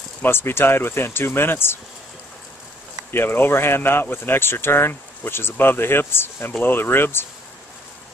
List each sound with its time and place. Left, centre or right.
0.2 s speech: left
3.1 s speech: left